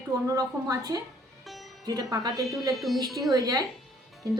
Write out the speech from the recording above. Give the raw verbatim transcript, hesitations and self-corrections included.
একটু অন্যরকম আছে, যেটা পাকা তেঁতুল একটু মিষ্টি হয়ে যায়, কিন্তু।